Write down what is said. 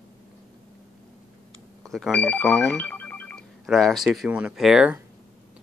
Click on your phone. It'll ask you if you want to pair.